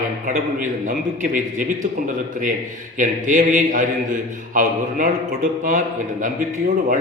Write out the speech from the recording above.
என் கடவுள் மீது நம்பிக்கை வைத்து ஜெபித்துக் கொண்டிருக்கிறேன். என் தேவையை அறிந்து அவர் ஒரு நாள் கொடுப்பார் என்ற நம்பிக்கையோடு.